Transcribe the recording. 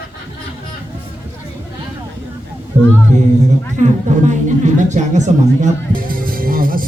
โอเคนะครับ ค่ะต่อไปนะคะ คุณนัชชากัสมันครับเอาครับ